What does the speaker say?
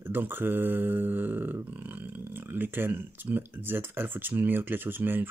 Donc اللي كان تزاد في 1883.